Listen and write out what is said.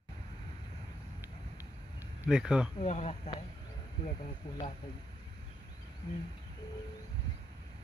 देखो। पूरा रास्ता है, पूरा गाँव खुला है।